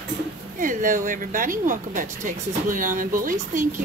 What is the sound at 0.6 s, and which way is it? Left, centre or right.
A woman's voice, right.